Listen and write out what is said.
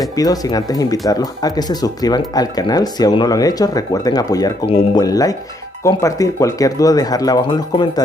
Despido sin antes invitarlos a que se suscriban al canal si aún no lo han hecho. Recuerden apoyar con un buen like, compartir cualquier duda, dejarla abajo en los comentarios.